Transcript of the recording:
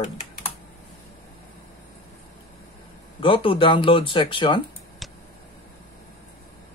Go to download section.